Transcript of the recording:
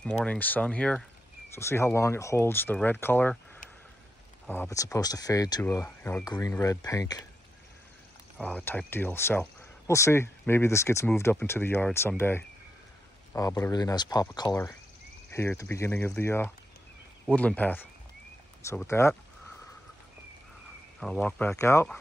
Morning sun here. So see how long it holds the red color. But it's supposed to fade to a green, red, pink type deal. So we'll see. Maybe this gets moved up into the yard someday. But a really nice pop of color here at the beginning of the woodland path. So with that, I'll walk back out.